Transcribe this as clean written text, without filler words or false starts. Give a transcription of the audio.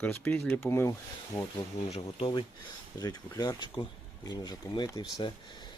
Розпилителі помив, от він вже готовий, лежить в футлярчику, він вже помитий, все.